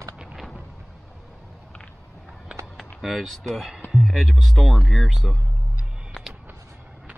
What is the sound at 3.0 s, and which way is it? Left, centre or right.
Speech, centre.